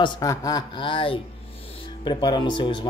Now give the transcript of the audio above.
Preparando o seu